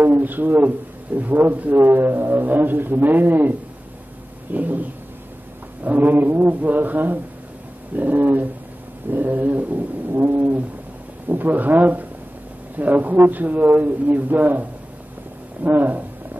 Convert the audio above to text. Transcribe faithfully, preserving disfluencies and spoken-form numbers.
ישראל, לפחות על אנשי שלומנו, אבל הוא פחד, הוא, הוא פחד שהקוד שלו יפגע. מה?